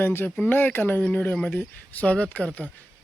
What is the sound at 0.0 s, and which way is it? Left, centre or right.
Speech, left.